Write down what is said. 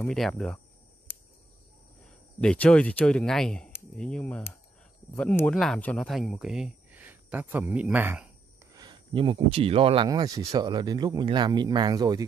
Mới đẹp được. Để chơi thì chơi được ngay, thế nhưng mà vẫn muốn làm cho nó thành một cái tác phẩm mịn màng. Nhưng mà cũng chỉ lo lắng là chỉ sợ là đến lúc mình làm mịn màng rồi thì.